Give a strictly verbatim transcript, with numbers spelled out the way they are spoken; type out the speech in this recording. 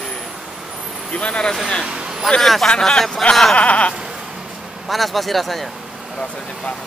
Gimana rasanya? Panas, panas. Rasanya panas. Panas pasti rasanya. Rasanya panas.